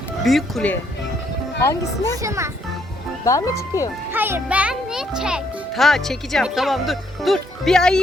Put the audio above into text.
Büyük kule. Hangisine? Şuna. Ben mi çıkıyorum? Hayır, ben de çek. Ha, çekeceğim. Tamam, dur. Dur. Bir ayı.